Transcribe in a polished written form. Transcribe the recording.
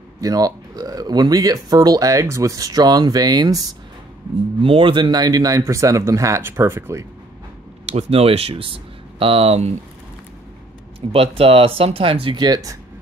You know, when we get fertile eggs with strong veins, more than 99% of them hatch perfectly with no issues. But sometimes you get